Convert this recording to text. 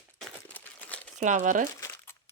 Flower.